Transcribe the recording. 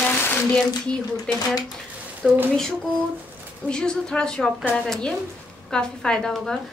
Indians ही होते हैं। तो मीशो से थोड़ा शॉप करा करिए, काफ़ी फ़ायदा होगा।